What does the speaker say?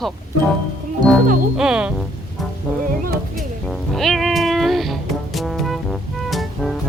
겁나 크다고? 응. 얼마나 크길래?